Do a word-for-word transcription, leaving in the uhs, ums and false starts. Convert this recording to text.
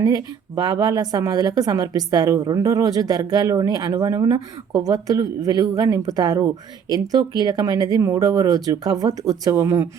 బాబాల సమాధులకు సమర్పిస్తారు. రెండో రోజు దర్గాలోని అణువణువున కొవ్వొత్తులు వెలుగుగా నింపుతారు. ఎంతో కీలకమైనది మూడవ రోజు కవ్వత్ ఉత్సవము.